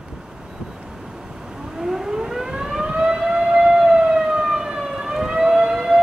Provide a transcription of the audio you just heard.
(no speech)